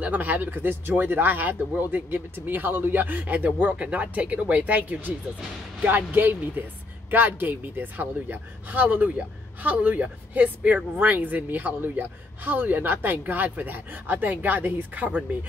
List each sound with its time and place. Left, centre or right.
0.0 s speech: right